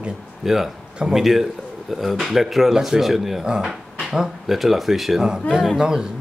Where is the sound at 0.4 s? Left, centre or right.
Centre.